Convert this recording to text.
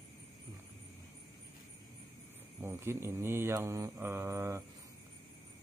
Mungkin ini yang.